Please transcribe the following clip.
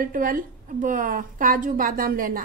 12 काजू बादाम लेना।